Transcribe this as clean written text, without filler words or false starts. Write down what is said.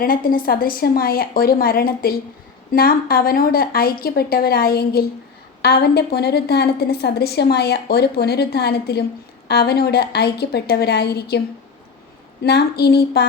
മരണത്തിന് സദൃശമായ ഒരു മരണത്തിൽ നാം അവനോട് ഐക്യപ്പെട്ടവരായെങ്കിൽ അവന്റെ പുനരുത്ഥാനത്തിന് സദൃശമായ ഒരു പുനരുത്ഥാനത്തിലും അവനോട് ഐക്യപ്പെട്ടവരായിരിക്കും. നാം ഇനി.